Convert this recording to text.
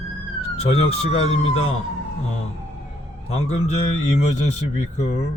저녁 시간입니다. 방금 전 emergency vehicle.